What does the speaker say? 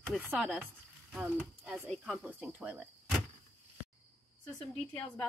with sawdust as a composting toilet. So some details about